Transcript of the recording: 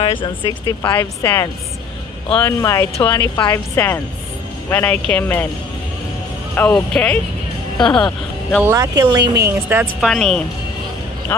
$65 on my 25 cents when I came in. Okay. The lucky lemmings. That's funny.